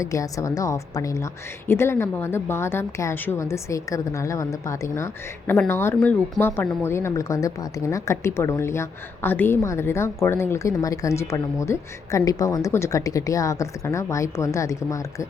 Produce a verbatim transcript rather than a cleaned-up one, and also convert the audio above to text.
கேஸை வந்து ஆஃப் பண்ணிடலாம். இதில் நம்ம வந்து பாதாம் கேஷ்யூ வந்து சேர்க்கறதுனால வந்து பார்த்திங்கன்னா நம்ம நார்மல் உப்புமா பண்ணும் போதே நம்மளுக்கு வந்து பார்த்திங்கன்னா கட்டிப்படும் இல்லையா, அதே மாதிரி தான் குழந்தைங்களுக்கு இந்த மாதிரி கஞ்சி பண்ணும்போது கண்டிப்பாக வந்து கொஞ்சம் கட்டி கட்டியாக ஆகிறதுக்கான வாய்ப்பு வந்து அதிகமாக இருக்குது.